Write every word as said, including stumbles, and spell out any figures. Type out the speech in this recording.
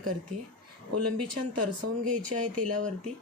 करते. कोलंबी छान तरसवून घ्यायची आहे तेलावरती.